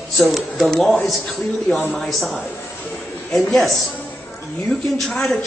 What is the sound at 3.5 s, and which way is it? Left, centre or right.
Speech, centre.